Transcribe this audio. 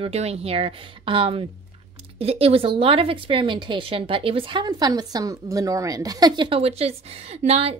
Were doing here. It was a lot of experimentation, but it was having fun with some Lenormand, you know, which is not